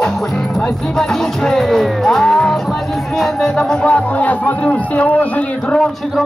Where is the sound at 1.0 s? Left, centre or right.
Centre.